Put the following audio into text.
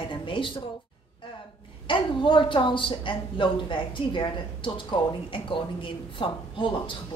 Bijna meester over. En Hortense en Lodewijk, die werden tot koning en koningin van Holland geboren.